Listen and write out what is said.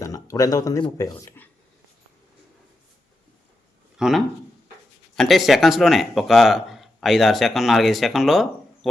అన్న. ఇప్పుడు ఎంత అవుతుంది? 31. అవునా? అంటే సెకండ్స్లోనే ఒక 5-6 సెకండ్, 4-5 సెకండ్లో.